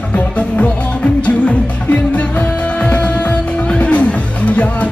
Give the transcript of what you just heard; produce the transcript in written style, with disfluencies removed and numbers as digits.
ก็ต้องรอมันอยู่อย่างนั้น อยาก